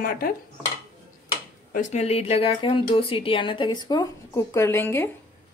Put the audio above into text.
टमाटर और इसमें लीड लगा के हम 2 सीटी आने तक इसको कुक कर लेंगे।